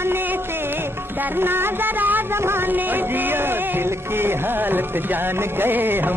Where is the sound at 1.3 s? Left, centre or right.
Right.